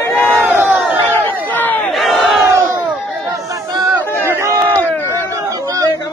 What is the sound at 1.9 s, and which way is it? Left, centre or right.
Battle cry, centre.